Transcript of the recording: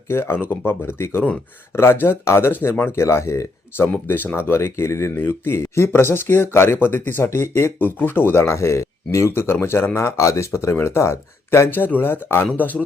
अनुकंपा भरती करून राज्यात आदर्श निर्माण केला आहे. समुपदेशनाद्वारे केलेली नियुक्ती ही प्रशासकीय कार्यपद्धतीसाठी एक उत्कृष्ट उदाहरण आहे. नियुक्त कर्मचाऱ्यांना आदेशपत्र मिळतात, त्यांच्या डोळ्यात आनंदाश्रू.